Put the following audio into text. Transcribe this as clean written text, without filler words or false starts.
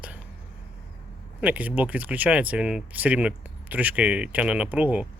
Ну, якийсь блок відключається, він все рівно трішки тягне напругу.